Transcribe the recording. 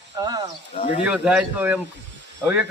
Video જાય તો એમ હવે.